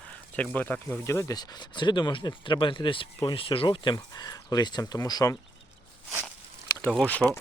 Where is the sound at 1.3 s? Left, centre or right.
Left.